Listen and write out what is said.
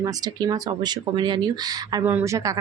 মাছটা কী মাছ অবশ্যই কমেন্টে জানিও। আর বড়মশাই কাঁকড়া।